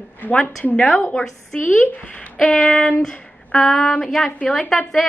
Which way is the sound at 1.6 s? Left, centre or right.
Left.